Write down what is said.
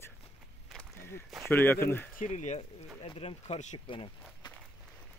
Şöyle yakın. Tirilye, Edremit karışık benim.